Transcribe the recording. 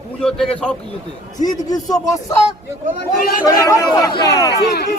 পুজো থেকে সব কিছুতে। শীত, গ্রীষ্ম, বর্ষা, শীত।